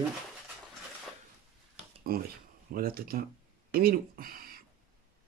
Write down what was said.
Oui, voilà Tintin et Milou.